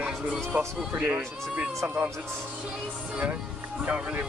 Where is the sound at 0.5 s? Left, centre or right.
Right.